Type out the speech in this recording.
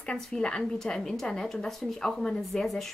Ganz viele Anbieter im Internet und das finde ich auch immer eine sehr, sehr